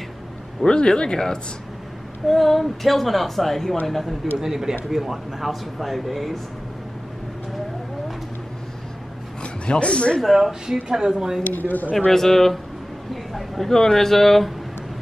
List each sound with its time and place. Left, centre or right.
0.7 s speech: left
2.2 s speech: centre
4.4 s speech: centre
9.4 s speech: left
10.2 s speech: centre
10.9 s speech: right
11.5 s speech: left
12.1 s speech: centre
13.1 s a sound: centre
13.7 s speech: centre
13.9 s speech: centre